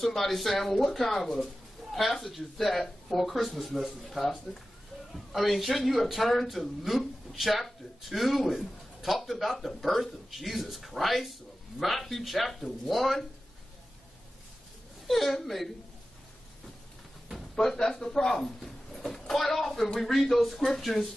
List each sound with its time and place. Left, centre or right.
0.0 s speech: centre
1.8 s a sound: centre
2.2 s a man's voice: centre
5.3 s a man's voice: centre
15.0 s a man's voice: centre
17.6 s a man's voice: centre